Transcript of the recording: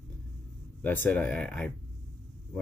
That said, I